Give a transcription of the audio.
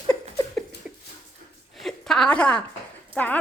താടാ.